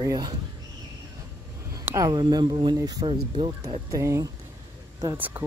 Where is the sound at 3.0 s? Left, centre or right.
Right.